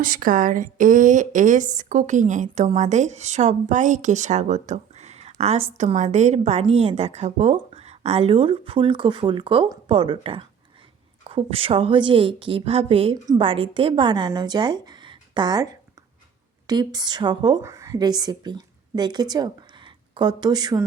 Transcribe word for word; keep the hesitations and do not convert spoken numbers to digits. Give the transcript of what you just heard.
নমস্কার, A S কুকিংয়ে তোমাদের সবাইকে স্বাগত। আজ তোমাদের বানিয়ে দেখাবো আলুর ফুলকো ফুলকো পরোটা। খুব সহজেই কিভাবে বাড়িতে বানানো যায় তার টিপস সহ রেসিপি। দেখেছ কত সুন্দর।